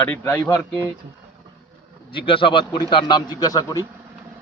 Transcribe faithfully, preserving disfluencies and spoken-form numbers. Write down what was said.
গাড়ির ড্রাইভারকে জিজ্ঞাসাবাদ করি, তার নাম জিজ্ঞাসা করি।